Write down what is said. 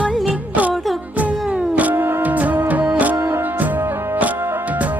சொல்லிக் கொடுக்கும்.